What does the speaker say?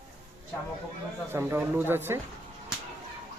চামড়া খুব লুজ আছে। চামড়াও লুজ আছে।